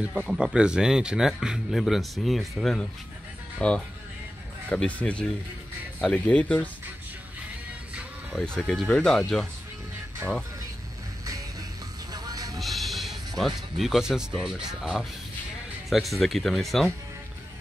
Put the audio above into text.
Pra comprar presente, né? Lembrancinhas, tá vendo? Ó, cabecinha de alligators. Ó, isso aqui é de verdade, ó. Ó. Ixi, quanto? 1.400 dólares. Ah, será que esses daqui também são?